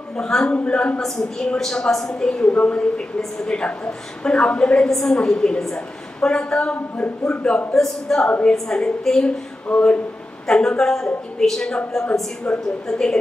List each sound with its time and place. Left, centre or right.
0.2 s a woman's voice: centre
1.6 s a woman's voice: centre
2.4 s a woman's voice: left
4.8 s a woman's voice: centre
7.7 s a woman's voice: centre
8.3 s a woman's voice: left; by 9.3 s centre
9.7 s a woman's voice: left
10.4 s a woman's voice: centre
12.5 s a woman's voice: left